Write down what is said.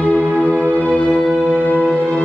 (no speech)